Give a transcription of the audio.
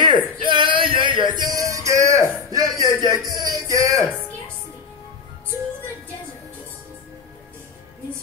Here. Yeah, yeah, yeah, yeah, yeah, yeah, yeah, yeah, yeah, yeah. Scarcity. To the desert.